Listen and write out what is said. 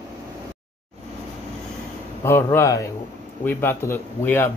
All right, we are